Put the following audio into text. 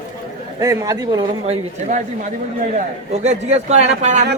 এই মাদি বল, ওরম ভাই। ওকে জিজ্ঞেস কর একটা পায়রা।